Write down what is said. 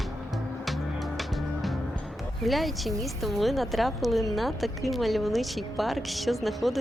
Гуляючи містом, ми натрапили на такий мальовничий парк, що знаходиться.